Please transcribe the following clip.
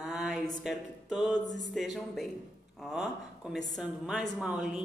Eu espero que todos estejam bem. Ó, começando mais uma aulinha.